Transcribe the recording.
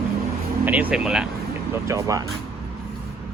อันนี้เสร็จหมดแล้วรถจอบะนะ